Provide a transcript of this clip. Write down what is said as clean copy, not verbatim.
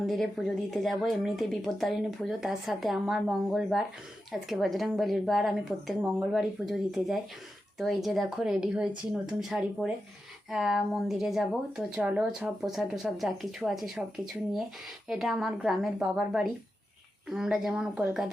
মন্দিরে পুজো দিতে যাব। এমনিতে বিপত্তারিণী পুজো, তার সাথে আমার মঙ্গলবার, আজকে বজরংবলীর বার, আমি প্রত্যেক মঙ্গলবারই পুজো দিতে যাই। তো এই যে দেখো রেডি হয়েছি নতুন শাড়ি পরে মন্দিরে যাব। তো চলো সব প্রসাদ প্রসাদ যা কিছু আছে সব কিছু নিয়ে। এটা আমার গ্রামের বাবার বাড়ি। আমরা যেমন কলকাতা।